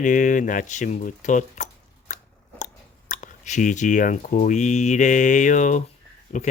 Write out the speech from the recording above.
아침부터 쉬지 않고 일해요. 이렇게.